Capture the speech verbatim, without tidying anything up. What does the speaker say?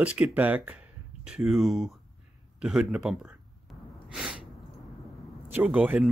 Let's get back to the hood and the bumper. So we'll go ahead and